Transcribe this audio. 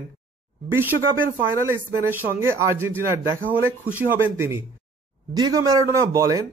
বিশ্বকাপের ফাইনালে স্পেনের সঙ্গে আর্জেন্টিনার দেখা হলে খুশি হবেন তিনি। দিয়েগো ম্যারাডোনা বলেন,